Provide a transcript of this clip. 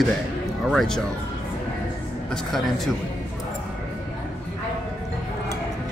That. All right, y'all. Let's cut into it.